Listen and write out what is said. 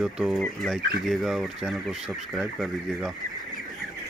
तो लाइक कीजिएगा और चैनल को सब्सक्राइब कर दीजिएगा।